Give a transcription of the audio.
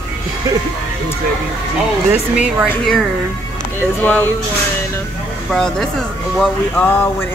This meat right here is what, bro, this is what we all went.